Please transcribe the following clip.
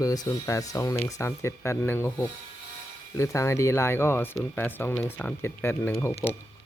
เบอร์ 0821378166 หรือทาง ID Line ก็ 0821378166